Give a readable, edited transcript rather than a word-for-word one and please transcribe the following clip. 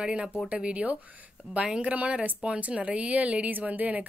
முன்னாடி நான் போட்ட வீடியோ பயங்கரமான ரெஸ்பான்ஸ். நிறைய லேடிஸ் வந்து எனக்கு.